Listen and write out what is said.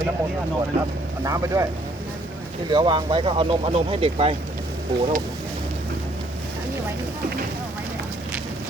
น้ำมนต์ขวดครับเอาน้ำไปด้วย ที่เหลือวางไว้ก็เอานมให้เด็กไปปู่เท่า อันนี้ไว้นี่เอาไว้เลย